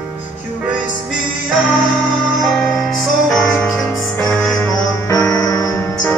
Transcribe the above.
You raise me up so I can stand on mountains.